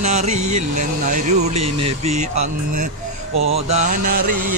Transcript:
അറിയില്ലെന്നരുളി നബി അന്ന്, ഓതാനറിയില്ല.